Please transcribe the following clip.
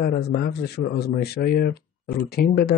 از مغزشون آزمایش های روتین بدن.